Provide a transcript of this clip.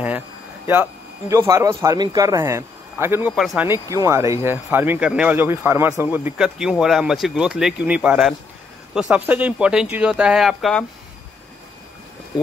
हैं या जो फार्मर्स फार्मिंग कर रहे हैं, आखिर उनको परेशानी क्यों आ रही है? फार्मिंग करने वाले जो भी फार्मर्स हैं उनको दिक्कत क्यों हो रहा है, मच्छी ग्रोथ ले क्यों नहीं पा रहा है? तो सबसे जो इम्पोर्टेंट चीज़ होता है आपका।